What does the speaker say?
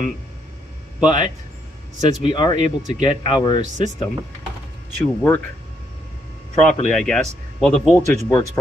But since we are able to get our system to work properly, I guess, well, the voltage works.